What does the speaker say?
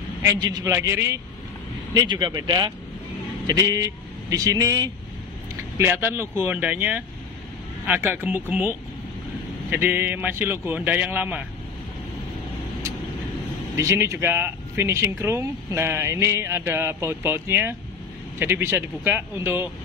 Engine sebelah kiri ini juga beda. Jadi di sini kelihatan logo Hondanya agak gemuk-gemuk. Jadi masih logo Honda yang lama. Di sini juga finishing chrome. Nah, ini ada baut-bautnya. Jadi bisa dibuka untuk.